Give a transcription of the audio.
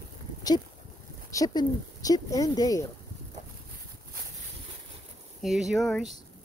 Chip and Dale. Here's yours.